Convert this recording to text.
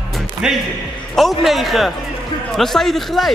9. Ook 9. Dan sta je er gelijk.